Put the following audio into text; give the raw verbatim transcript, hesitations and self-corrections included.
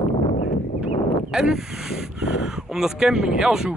En omdat camping Elzoe.